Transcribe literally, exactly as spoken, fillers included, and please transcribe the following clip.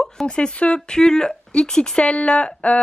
Donc c'est ce pull X X L. Euh,